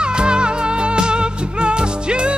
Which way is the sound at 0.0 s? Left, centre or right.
Right.